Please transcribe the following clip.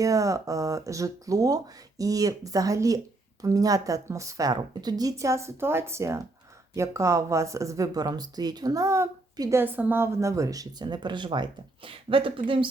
Житло і взагалі поміняти атмосферу. І тоді ця ситуація, яка у вас з вибором стоїть, вона піде сама, вона вирішиться, не переживайте. Давайте подивимося.